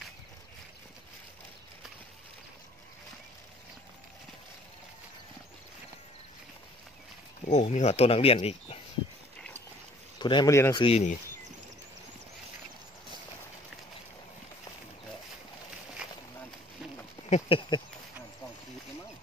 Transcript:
โอ้ มีฮอดโต๊ะนักเรียนอีก ผู้ใดมาเรียนหนังสืออยู่นี่